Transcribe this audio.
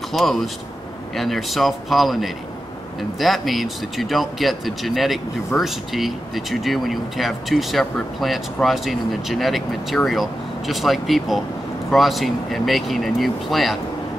Closed and they're self-pollinating. And that means that you don't get the genetic diversity that you do when you have two separate plants crossing and the genetic material, just like people, crossing and making a new plant.